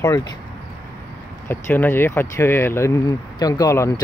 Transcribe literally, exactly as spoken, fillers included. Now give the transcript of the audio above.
Park. Họ chơi nó vậy, họ chơi lên trong cái lần.